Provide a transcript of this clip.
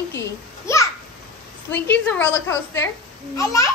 Slinky. Yeah. Slinky's a roller coaster. I like.